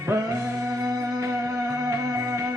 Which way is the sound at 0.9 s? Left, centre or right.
Right.